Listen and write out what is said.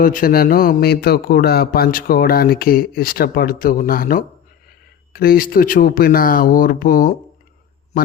ఆలోచనను మీతో కూడా పంచుకోవడానికి ఇష్టపడుతూ ఉన్నాను. క్రీస్తు చూపిన ఓర్పు.